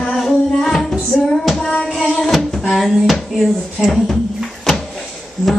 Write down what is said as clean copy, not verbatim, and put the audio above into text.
What I deserve, I can finally feel the pain.